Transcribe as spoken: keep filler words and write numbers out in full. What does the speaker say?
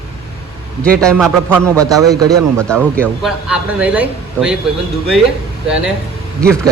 જે ટાઈમ આપણે ફોનમાં બતાવે એ ઘડિયાળમાં બતાવે, હું કેવું? પણ આપણે નહીં લઈ તો? ભાઈ, એક ભાઈબંધ દુબઈ હે, તો એને ગિફ્ટ.